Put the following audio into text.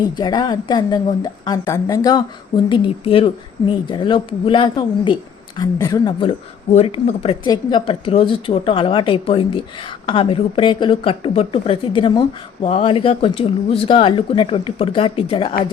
నీ జడ అంత అందంగా ఉంది, అంత అందంగా ఉంది నీ పేరు, నీ జడలో పువ్వులాగా ఉంది. అందరూ నవ్వులు. గోరటమ్మకు ప్రత్యేకంగా ప్రతిరోజు చూడటం అలవాటైపోయింది. ఆ మెరుగుపురేఖలు, కట్టుబొట్టు ప్రతిదినము వాలుగా కొంచెం లూజుగా అల్లుకున్నటువంటి పొడుగాటి జడ. ఆ